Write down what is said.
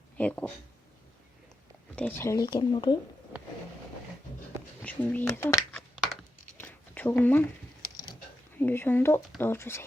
에고. 네, 젤리 괴물을 준비해서 조금만 한 요 정도 넣어주세요.